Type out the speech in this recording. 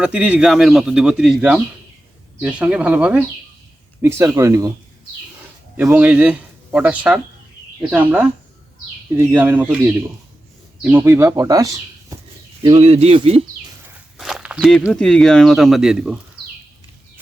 আমরা 30 গ্রামের মতো দিব, 30 গ্রাম। এর সঙ্গে ভালোভাবে মিক্সার করে নিব। এবং এই যে পটাশ সার, এটা আমরা 30 গ্রামের মতো দিয়ে দিব, এমওপি বা পটাশ। এবং এই যে ডিওপিও 30 গ্রামের মতো আমরা দিয়ে দিব।